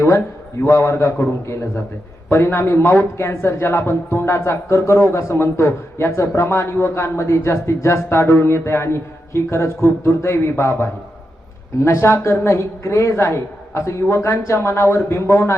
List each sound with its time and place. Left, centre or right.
0.6 s speech: left